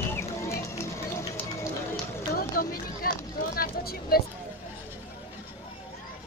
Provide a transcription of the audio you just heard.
Toho Dominika, toho natočím bez.